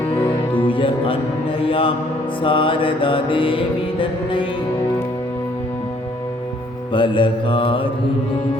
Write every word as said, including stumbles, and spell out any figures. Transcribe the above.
தூய அன்னையாம் சாரதா தேவி தன்னை பலகாரில்.